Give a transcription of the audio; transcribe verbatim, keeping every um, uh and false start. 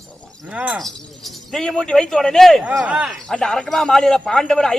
தீய மூட்டி வைத்த உடனே அந்த அரக்கமா மாலையில பாண்டவர்.